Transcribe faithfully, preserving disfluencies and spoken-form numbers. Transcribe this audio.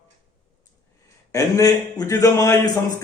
എന്നെ ഉചിതമായി സംസ്കരിക്കുക.